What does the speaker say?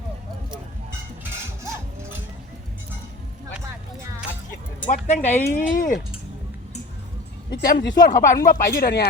วัดจังได อีแจมสิส่วนเขาบ้านมันบ่ไปอยู่เดี๋ยวนี้